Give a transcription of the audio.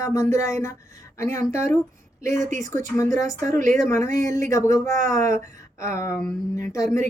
మందు రాయనా అని అంటారు. లేదా తీసుకొచ్చి మందు రాస్తారు. లేదా మనమే వెళ్ళి గబగబా టర్మరిక్.